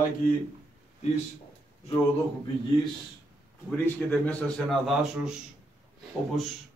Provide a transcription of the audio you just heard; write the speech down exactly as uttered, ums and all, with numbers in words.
Της ζωοδόχου πηγής που βρίσκεται μέσα σε ένα δάσος, όπως.